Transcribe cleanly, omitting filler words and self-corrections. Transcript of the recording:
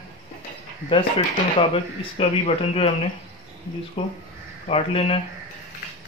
Best fit के मुताबिक इसका भी बटन जो है हमने जिसको काट लेना है।